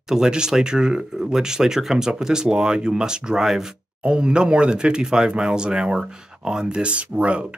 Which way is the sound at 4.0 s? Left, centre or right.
Right.